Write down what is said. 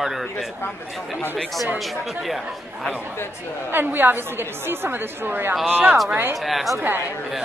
A bit. He makes some, yeah, I don't know. And we obviously get to see some of this jewelry on the show, right? Fantastic. Okay. Yeah.